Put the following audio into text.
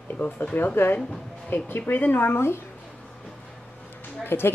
They both look real good. Okay, keep breathing normally. Okay, take